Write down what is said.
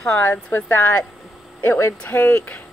Pods was that it would take